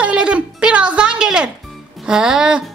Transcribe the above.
Söyledim. Birazdan gelir. He.